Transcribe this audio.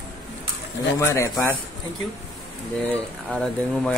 Nguma rapper. Thank you. De aro de nguma.